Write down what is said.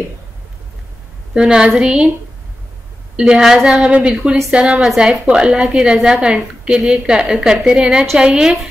तो नाज़रीन, लिहाजा हमें बिल्कुल इस तरह वज़ाइफ को अल्लाह की रज़ा के लिए करते रहना चाहिए।